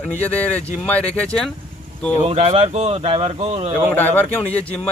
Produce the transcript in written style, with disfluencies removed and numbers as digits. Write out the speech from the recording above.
নিজেদের জিম্মায় রেখেছেন। তো এবং ড্রাইভারকেও নিজের জিম্মায়।